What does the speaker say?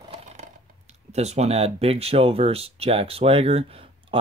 This one had Big Show versus Jack Swagger.